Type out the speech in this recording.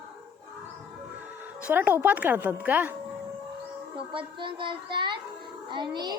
स्वरा, टोपात करतात का? टोपात पण करतात आणि.